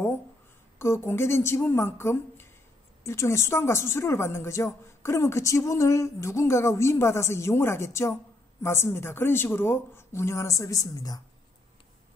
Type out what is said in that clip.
그 공개된 지분만큼 일종의 수당과 수수료를 받는 거죠. 그러면 그 지분을 누군가가 위임받아서 이용을 하겠죠. 맞습니다. 그런 식으로 운영하는 서비스입니다.